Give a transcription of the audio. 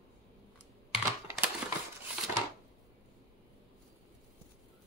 (no speech)